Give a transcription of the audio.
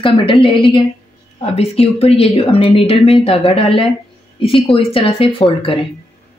इसका मिडल ले लिया। अब इसके ऊपर ये जो हमने नीडल में धागा डाला है इसी को इस तरह से फोल्ड करें।